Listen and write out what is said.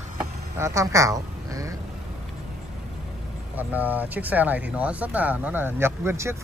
Tham khảo. Đấy. Còn chiếc xe này thì nó là nhập nguyên chiếc.